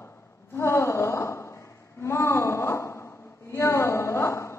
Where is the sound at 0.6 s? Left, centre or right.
Left.